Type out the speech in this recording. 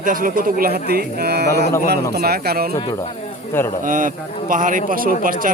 আসলে কতগুলো হাতি গোনার মতো না, কারণ 14টা 13টা। পাহাড়ি পাশে পাশ।